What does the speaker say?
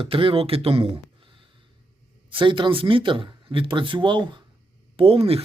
3 роки тому. Цей трансмітер відпрацював повних.